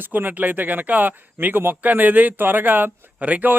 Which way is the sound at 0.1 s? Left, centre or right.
Right.